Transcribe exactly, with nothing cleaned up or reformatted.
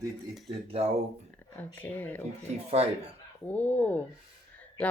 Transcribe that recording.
It, it, it now โอเค โอเค fifty-five. โอ้